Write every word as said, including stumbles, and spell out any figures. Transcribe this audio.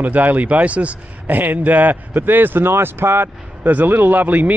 On a daily basis. And uh, but there's the nice part. There's a little lovely